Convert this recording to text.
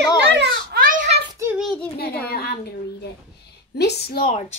No, I have to read it. No, I'm going to read it. Miss Large.